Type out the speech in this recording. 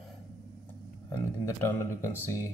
And within the tunnel you can see